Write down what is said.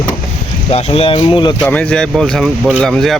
তো আসলে আমি মূলত আমি যে বললাম যে।